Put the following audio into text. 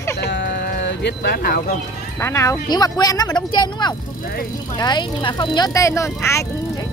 Biết bán nào không? Bán nào? Nhưng mà quen lắm ở Đông Trên đúng không? Đấy, nhưng mà không nhớ tên thôi. Ai cũng.